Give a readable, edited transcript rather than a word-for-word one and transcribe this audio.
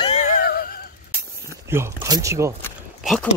야, 갈치가 밖으로.